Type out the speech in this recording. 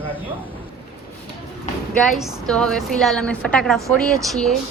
Guys, તો હવે ફિલહાલ અમે ફટાકડા ફોડીએ છીએ.